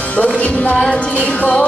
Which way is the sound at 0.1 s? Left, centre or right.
Left.